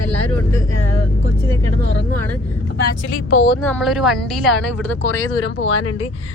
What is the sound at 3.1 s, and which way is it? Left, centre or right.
Speech, left.